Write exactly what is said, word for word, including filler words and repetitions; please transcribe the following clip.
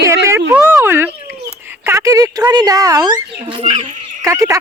পেঁপের ফুল কাকির একটুখানি দাও। কাকি।